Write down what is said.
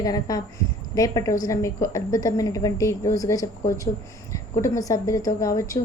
కనుక రేపటి రోజున మీకు అద్భుతమైనటువంటి రోజుగా చెప్పుకోవచ్చు. కుటుంబ సభ్యులతో కావచ్చు.